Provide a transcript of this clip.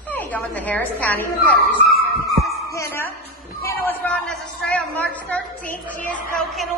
Hey, I'm at the Harris County Pet Resource Center. This is Henna. Henna was brought in as a stray on March 13th. She is co-kennel.